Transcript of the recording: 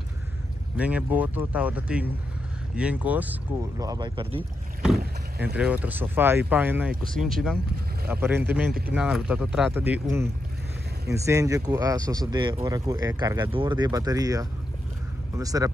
Den e boto tabata tin yen kos ku lo a bai pèrdí, entre otro sofá i pañanan i kusinchinan. Aparentemente kinan lo ta trata di un insendio ku a sosodé ora ku e kargador di e bateria lo mester a.